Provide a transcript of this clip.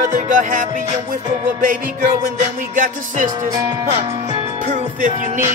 Got happy and wished for a baby girl, and then we got the sisters. Huh. Proof if you need.